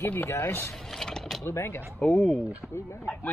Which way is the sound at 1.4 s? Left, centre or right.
Left.